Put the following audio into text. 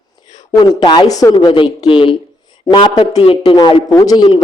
உன் தாய் சொல்வதை கேள். 48 நாள் பூஜையில்.